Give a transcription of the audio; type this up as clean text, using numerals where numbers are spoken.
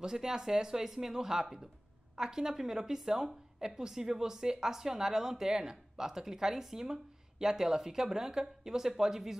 Você tem acesso a esse menu rápido. Aqui na primeira opção é possível você acionar a lanterna. Basta clicar em cima e a tela fica branca e você pode